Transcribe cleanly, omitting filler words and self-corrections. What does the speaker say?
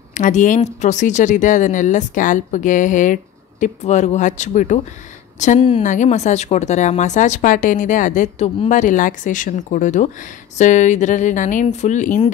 ಅದೇನು ಪ್ರೊಸೀಜರ್ ಇದೆ ಅದನ್ನೆಲ್ಲ ಸ್ಕ್ಯಾಲ್ಪ್ಗೆ, ಹೇರ್ ಟಿಪ್ವರೆಗೂ ಹಚ್ಬಿಟ್ಟು ಚೆನ್ನಾಗಿ ಮಸಾಜ್ ಕೊಡ್ತಾರೆ. ಆ ಮಸಾಜ್ ಪಾರ್ಟ್ ಏನಿದೆ ಅದೇ ತುಂಬ ರಿಲ್ಯಾಕ್ಸೇಷನ್ ಕೊಡೋದು. ಸೊ ಇದರಲ್ಲಿ ನಾನೇನು ಫುಲ್ ಇನ್.